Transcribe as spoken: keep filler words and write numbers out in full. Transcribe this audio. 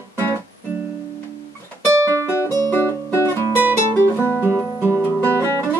(no speech)